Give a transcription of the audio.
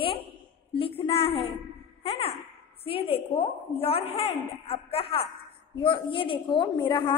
लिखना है, है ना। फिर देखो your hand, आपका हाथ, ये देखो मेरा हाथ।